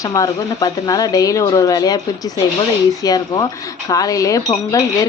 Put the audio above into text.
கஷ்டமாக இருக்கும். இந்த 10 நாளாக டெய்லி ஒரு ஒரு வேலையாக பிரித்து செய்யும்போது ஈஸியாக இருக்கும். காலையிலே பொங்கல்.